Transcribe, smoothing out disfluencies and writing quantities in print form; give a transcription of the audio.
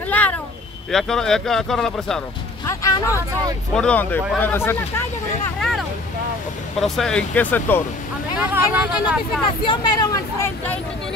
Claro. ¿Y a qué hora la apresaron? Anoche. ¿Por dónde? ¿Por dónde? Por la calle que la agarraron. Pero ¿en qué sector? En notificación Verón al frente.